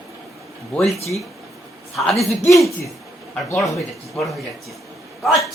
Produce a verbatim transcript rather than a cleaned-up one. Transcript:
বলছি, সারাদিন শুধু গিলছিস আর বড় হয়ে যাচ্ছিস, বড় হয়ে যাচ্ছিস। কাজ।